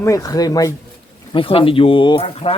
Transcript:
ไม่เคยมา ไม่ค่อยได้อยู่ บางครั้ง